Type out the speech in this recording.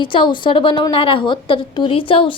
तुरीचा उसळ बनवणार आहोत. तर तुरीचा उसळ.